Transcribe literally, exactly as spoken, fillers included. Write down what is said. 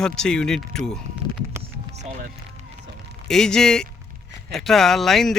হচ্ছে unit two. এই যে একটা লাইন।